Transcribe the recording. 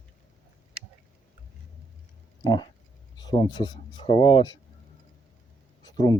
О, сонце сховалось. Струм.